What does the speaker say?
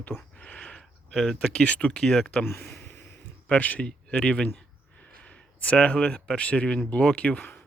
Такі штуки, як там перший рівень цегли, перший рівень блоків.